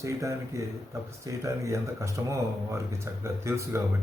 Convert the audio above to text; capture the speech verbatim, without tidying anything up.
చేయటానికి, తపస్సు చేయటానికి ఎంత కష్టమో వారికి చక్కగా తెలుసు కాబట్టి.